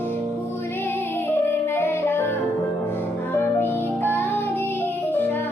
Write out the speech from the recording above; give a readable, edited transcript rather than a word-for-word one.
ফুলের মেলা, আমি কাঁদি।